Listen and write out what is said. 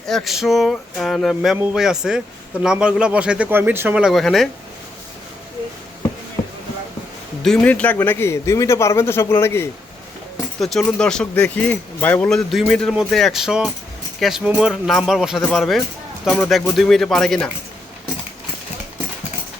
100 memo বই আছে, তো নাম্বারগুলো বসাইতে কয় মিনিট সময় লাগবে এখানে? 2 মিনিট লাগবে নাকি? 2 মিনিটে পারবেন তো সবগুলো নাকি? তো চলুন দর্শক দেখি, ভাই বললো যে 2 মিনিটের মধ্যে 100 ক্যাশ মেমোর নাম্বার বসাতে পারবে। তো আমরা দেখবো 2 মিনিটে পারে কিনা।